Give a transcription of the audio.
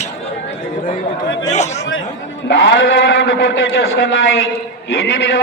నాలుగవ రౌండ్ పూర్తి చేసుకున్నాయి. 8వ.